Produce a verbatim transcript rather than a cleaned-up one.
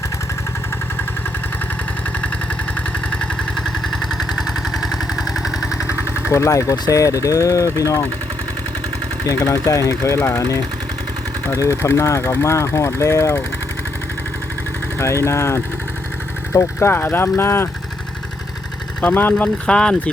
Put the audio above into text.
กดไลค์กดแชร์เด้อเด้อพี่น้อง เป็นกำลังใจให้เคยหลาเนี่ย มาดูทำหน้าก็มาฮอดแล้ว ไถนา ตกกะดำนา ประมาณวันคานสิ